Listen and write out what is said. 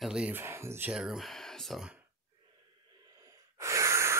I leave the chat room. So.